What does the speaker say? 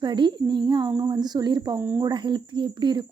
படி நீங்கள் அவங்க வந்து சொல்லியிருப்பாங்க உங்களோட ஹெல்த் எப்படி இருக்கும்.